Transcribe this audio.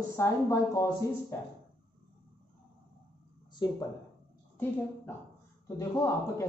Sine by cos is tan, simple है, ठीक है ना। तो देखो आपका।